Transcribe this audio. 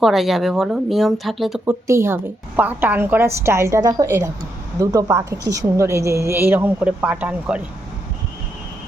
করা যাবে বলো, নিয়ম থাকলে তো করতেই হবে। পা টান করার স্টাইলটা দেখো, এরকম দুটো পাকে কি সুন্দর, এই যে এইরকম করে পা টান করে।